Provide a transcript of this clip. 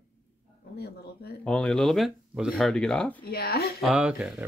Only a little bit. Only a little bit? Was it hard to get off? Yeah. Okay, there.